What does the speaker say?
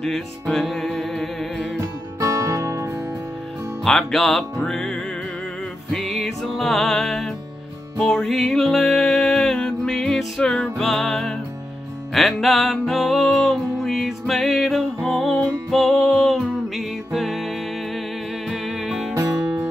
Despair. I've got proof he's alive, for he let me survive, and I know he's made a home for me there.